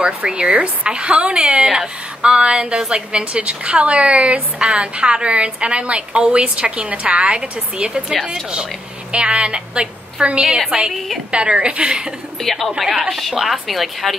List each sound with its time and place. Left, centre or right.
0.0 s a woman's voice: right
9.1 s a woman's voice: right
12.4 s a woman's voice: centre
12.7 s a woman's voice: centre